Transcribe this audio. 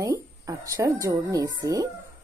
अक्षर जोड़ने से।